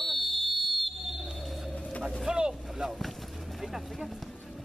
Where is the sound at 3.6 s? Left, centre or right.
Centre.